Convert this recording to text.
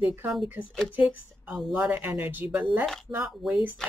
They come because it takes a lot of energy, but let's not waste